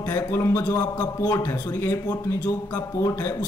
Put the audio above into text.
है, कोलंबो जो आपका पोर्ट है, सॉरी एयरपोर्ट नहीं, जो आपका पोर्ट है।